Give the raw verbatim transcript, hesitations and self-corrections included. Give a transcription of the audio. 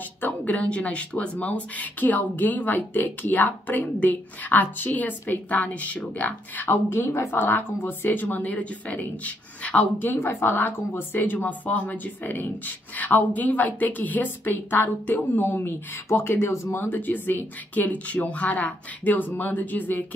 Tão grande nas tuas mãos que alguém vai ter que aprender a te respeitar neste lugar. Alguém vai falar com você de maneira diferente. Alguém vai falar com você de uma forma diferente. Alguém vai ter que respeitar o teu nome, porque Deus manda dizer que Ele te honrará. Deus manda dizer que